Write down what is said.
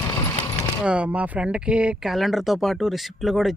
మా ఫ్రెండ్కి క్యాలెండర్తో పాటు రిసిప్ట్లు కూడా.